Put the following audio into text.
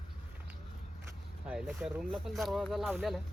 हायला त्या रूमला पण दरवाजा लावलेला आहे.